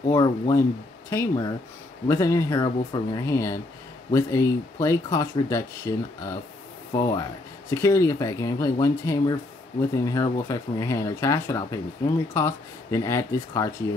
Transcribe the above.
or one Tamer with an inheritable from your hand with a play cost reduction of 4. Security effect. You may play one Tamer with an inheritable effect from your hand or trash without paying its memory cost, then add this card to your